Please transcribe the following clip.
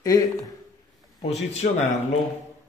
E posizionarlo.